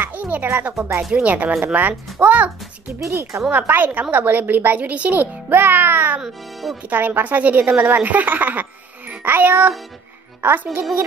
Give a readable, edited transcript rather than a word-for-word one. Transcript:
Ini adalah toko bajunya teman-teman. Wow, Skibidi, kamu ngapain? Kamu nggak boleh beli baju di sini. Bam. Kita lempar saja dia teman-teman. Ayo, awas minggir, minggir.